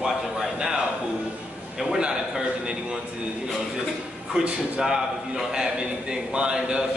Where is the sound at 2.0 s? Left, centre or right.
Centre.